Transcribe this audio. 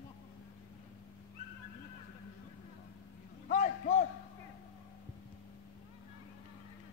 Hai, good.